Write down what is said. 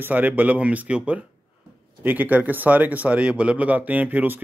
सारे बल्ब हम इसके ऊपर एक एक करके सारे के सारे ये बल्ब लगाते हैं। फिर उसके।